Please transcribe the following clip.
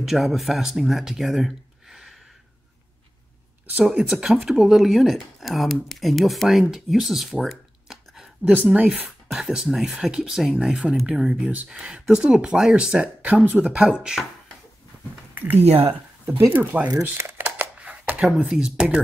Job of fastening that together. So it's a comfortable little unit, and you'll find uses for it. This knife, I keep saying knife when I'm doing reviews. This little plier set comes with a pouch. The bigger pliers come with these bigger